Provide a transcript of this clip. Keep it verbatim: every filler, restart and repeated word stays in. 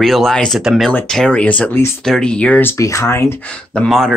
Realize that the military is at least thirty years behind the modern.